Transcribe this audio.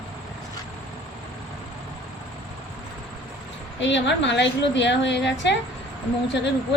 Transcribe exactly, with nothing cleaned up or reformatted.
এই আমার মালাইগুলো দেওয়া হয়ে গেছে মৌচাকের উপর।